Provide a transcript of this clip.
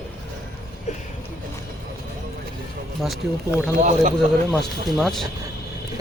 মাছটি উপরে ওঠানোর পরে বোঝা যাবে মাছটি কি মাছ।